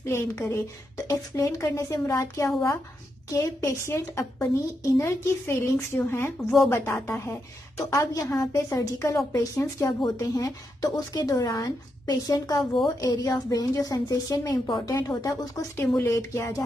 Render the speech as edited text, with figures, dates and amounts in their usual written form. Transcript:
Explain करे। तो explain करने से मुराद क्या हुआ कि पेशेंट अपनी इनर की फीलिंग्स जो हैं वो बताता है। तो अब यहाँ पे सर्जिकल ऑपरेशंस जब होते हैं तो उसके दौरान पेशेंट का वो area of brain जो सेंसेशन में इंपॉर्टेंट होता है उसको स्टिमुलेट किया जाता।